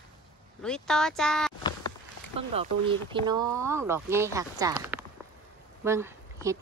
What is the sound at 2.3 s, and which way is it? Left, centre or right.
Speech, centre.